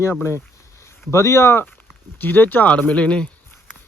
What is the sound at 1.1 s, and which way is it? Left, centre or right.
Speech, left.